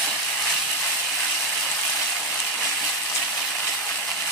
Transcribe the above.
(no speech)